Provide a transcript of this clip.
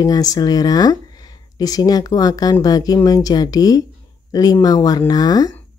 Dengan selera. Di sini aku akan bagi menjadi 5 warna.